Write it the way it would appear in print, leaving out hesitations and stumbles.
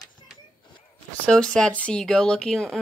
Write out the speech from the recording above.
So sad to see you go, Lucky.